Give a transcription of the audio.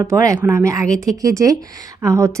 পর এখন আমি আগে থেকে যে হচ্ছে।